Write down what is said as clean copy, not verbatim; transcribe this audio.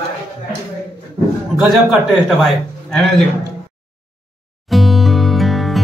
गजब का टेस्ट है भाई, अमेजिंग।